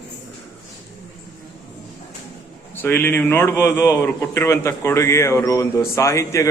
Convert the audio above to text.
So ಇಲ್ಲಿ ನೀವು ನೋಡ್ಬೋದು ಅವರು ಕೊಟ್ಟಿರುವಂತ ಕೊಡುಗೆ, ಅವರು ಒಂದು ಸಾಹಿತ್ಯ.